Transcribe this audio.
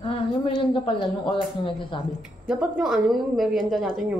Ah, yung merienda pala, yung oras na nagsasabi. Dapat yung ano, yung merienda natin yung